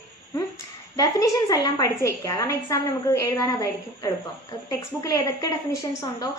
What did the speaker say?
Definitions എല്ലാം പഠിച്ച് വയ്ക്കുക, കാരണം എക്സാം നമുക്ക് എഴുതാൻ അതായിരിക്കും എളുപ്പം. ടെക്സ്റ്റ് ബുക്കിൽ ഏതൊക്കെ ഡെഫിനിഷൻസ് ഉണ്ടോ.